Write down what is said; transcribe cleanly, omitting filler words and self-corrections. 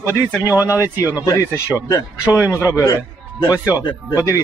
Подивіться в нього на лиці, воно, подивіться що. Де? Що ви йому зробили? Де? Ось, о, Де? Де? Подивіться.